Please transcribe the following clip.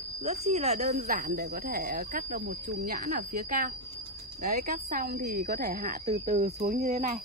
Rất chi là đơn giản để có thể cắt được một chùm nhãn ở phía cao. Đấy, cắt xong thì có thể hạ từ từ xuống như thế này.